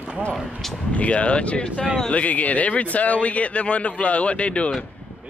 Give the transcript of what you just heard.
Hard. You got what you look again. Every time we get them on the vlog, what they doing?